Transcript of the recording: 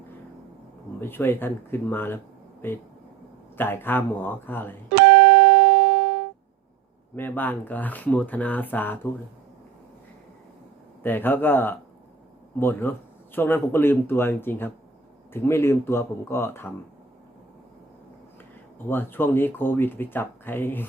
ผมไปช่วยท่านขึ้นมาแล้วไป จ่ายค่าหมอค่าอะไร แม่บ้านก็โมทนาสาธุนะ แต่เขาก็ บ่นเนาะช่วงนั้นผมก็ลืมตัวจริงๆครับ ถึงไม่ลืมตัวผมก็ทำ เพราะว่าช่วงนี้โควิดไปจับใคร